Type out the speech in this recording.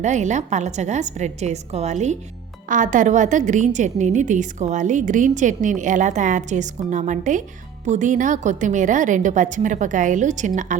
ఇలా పలచగా స్ప్రెడ్ చేసుకోవాలి. ఆ తర్వాత గ్రీన్ చట్నీని తీసుకోవాలి. గ్రీన్ చట్నీని ఎలా తయారు చేసుకున్నామంటే పుదీనా, కొత్తిమీర, 2 పచ్చిమిరపకాయలు, చిన్న